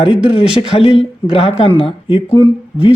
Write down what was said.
दारिद्र्य रेषेखालील ग्राहकांना एकूण 20.